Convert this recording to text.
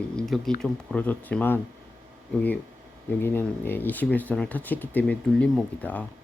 이격이 좀 벌어졌지만 여기는 21선을 터치했기 때문에 눌림목이다.